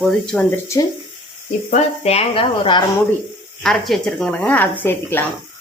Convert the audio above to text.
கொதிச்சு வந்துருச்சு. இப்போ தேங்காய் ஒரு அரை மூடி அரைச்சி வச்சுருக்குங்கிறங்க, அது சேர்த்திக்கலாங்க.